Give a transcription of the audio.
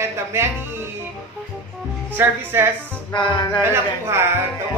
And the many services na nakuha.